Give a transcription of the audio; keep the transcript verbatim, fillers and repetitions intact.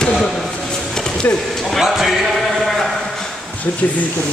Tył. Szybciej z wynikiem.